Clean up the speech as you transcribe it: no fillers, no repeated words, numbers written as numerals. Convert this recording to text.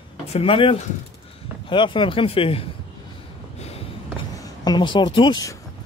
في المانيال هيعرف أنا بتكلم في إيه. أنا ما صورتوش.